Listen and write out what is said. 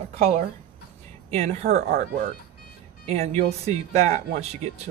Color in her artwork. And you'll see that once you get to